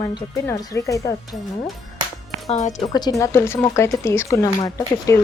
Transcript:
అని చెప్పి నర్సరీకి అయితే వచ్చాము. ఒక చిన్న తులసి మొక్క అయితే తీసుకున్నామాట. 50.